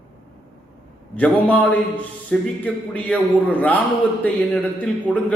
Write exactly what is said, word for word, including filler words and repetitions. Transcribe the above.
ஜெபமாலை செபிக்கக்கூடிய ஒரு இராணுவத்தை என்னிடத்தில் கொடுங்கள்.